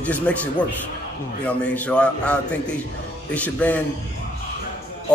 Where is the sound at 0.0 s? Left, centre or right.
Centre.